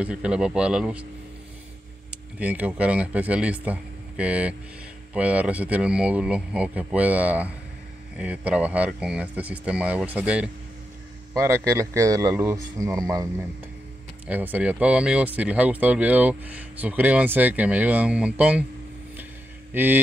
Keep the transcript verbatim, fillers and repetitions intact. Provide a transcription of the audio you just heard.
Decir que les va a apagar la luz. Tienen que buscar un especialista que pueda resetear el módulo o que pueda eh, trabajar con este sistema de bolsas de aire para que les quede la luz normalmente. Eso sería todo, amigos. Si les ha gustado el video, suscríbanse, que me ayudan un montón. Y